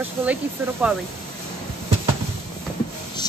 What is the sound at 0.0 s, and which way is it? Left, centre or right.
Speech, centre.